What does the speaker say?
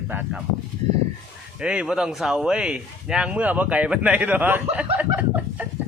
ตากรรม เฮ้ยบ่ต้องเศร้าเว้ยย่างเมื่อบ่ไกลปานใดดอก